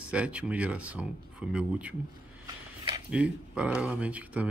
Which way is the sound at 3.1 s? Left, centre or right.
Centre.